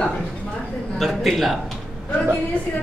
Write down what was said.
ಬರ್ತಿಲ್ಲ.